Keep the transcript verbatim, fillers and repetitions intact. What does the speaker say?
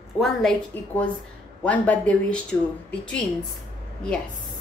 One like equals one birthday wish to the twins. Yes.